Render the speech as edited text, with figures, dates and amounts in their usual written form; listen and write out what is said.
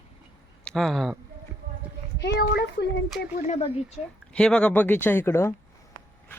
हां हां. हे एवढं फुलांचे पूर्ण बगीचे. हे बघा बगीचा इकडं.